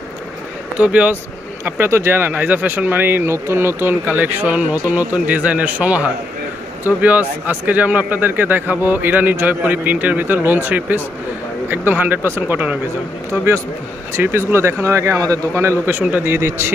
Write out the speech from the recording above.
তো ভিউয়ার্স, আপনারা তো জানেন আইজা ফ্যাশন মানে নতুন নতুন কালেকশন, নতুন নতুন ডিজাইনের সমাহার। তো ভিউয়ার্স, আজকে যে আমরা আপনাদেরকে দেখাবো ইরানি জয়পুরি প্রিন্টের ভিতর loan three piece, একদম 100% কটনের ভিতর। তো ভিউয়ার্স, থ্রি পিসগুলো দেখানোর আগে আমাদের দোকানের লোকেশনটা দিয়ে দিচ্ছি।